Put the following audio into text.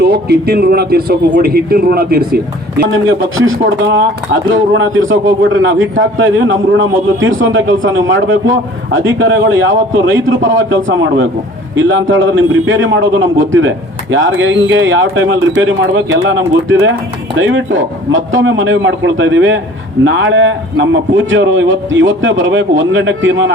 ಹಿಟ್ಟಿನ ಋಣ ತೀರ್ಸೋಕೆ ಹೋಗ್ಬೇಡಿ, ಹಿಟ್ಟಿನ ಋಣ ತೀರಿಸಿ. ನಿಮಗೆ ಬಕ್ಷಿಸ್ ಕೊಡ್ತಾನೋ ಅದ್ರ ಋಣ ತೀರ್ಸೋಕೆ ಹೋಗ್ಬಿಡ್ರಿ. ನಾವು ಹಿಟ್ಟು ಹಾಕ್ತಾ ಇದೀವಿ, ನಮ್ಮ ಋಣ ಮೊದಲು ತೀರ್ಸುವಂತ ಕೆಲಸ ನೀವು ಮಾಡಬೇಕು. ಅಧಿಕಾರಿಗಳು ಯಾವತ್ತು ರೈತರ ಪರವಾಗಿ ಕೆಲಸ ಮಾಡಬೇಕು. ಇಲ್ಲ ಅಂತ ಹೇಳಿದ್ರೆ ನಿಮ್ಗೆ ರಿಪೇರಿ ಮಾಡೋದು ನಮ್ಗೆ ಗೊತ್ತಿದೆ. ಯಾರಿಗೆ ಹೆಂಗೆ ಯಾವ ಟೈಮಲ್ಲಿ ರಿಪೇರಿ ಮಾಡ್ಬೇಕು ಎಲ್ಲ ನಮ್ಗೆ ಗೊತ್ತಿದೆ. ದಯವಿಟ್ಟು ಮತ್ತೊಮ್ಮೆ ಮನವಿ ಮಾಡ್ಕೊಳ್ತಾ ಇದ್ದೀವಿ. ನಾಳೆ ನಮ್ಮ ಪೂಜ್ಯರು ಇವತ್ತೇ ಬರಬೇಕು, 1 ಗಂಟೆಗೆ ತೀರ್ಮಾನ.